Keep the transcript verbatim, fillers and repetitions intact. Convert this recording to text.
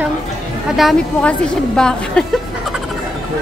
Madami po kasi siyang bakal.